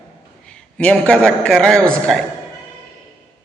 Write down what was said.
नेमकं आता करायचं काय?